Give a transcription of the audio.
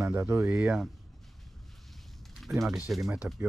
È andato via prima che si rimetta a piovere.